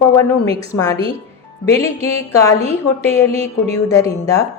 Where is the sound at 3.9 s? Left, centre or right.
Centre.